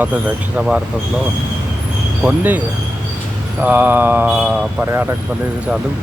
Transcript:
దక్షిణ భారతంలో కొన్ని పర్యాటక ప్రదేశాలు.